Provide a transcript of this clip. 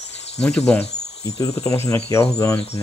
Muito bom. E tudo que eu tô mostrando aqui é orgânico, né?